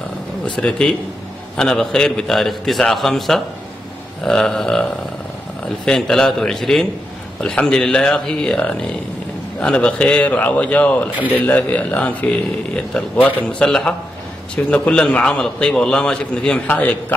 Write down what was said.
أسرتي أنا بخير بتاريخ 9/5/2023، والحمد لله يا أخي، يعني أنا بخير وعوجة والحمد لله. الآن في يد القوات المسلحة شفنا كل المعاملة الطيبة، والله ما شفنا فيهم حاجة.